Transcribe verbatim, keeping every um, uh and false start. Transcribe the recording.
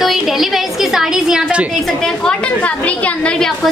तो ये daily wears की साड़ीज यहाँ पे आप देख सकते हैं, कॉटन फैब्रिक के अंदर भी आपको।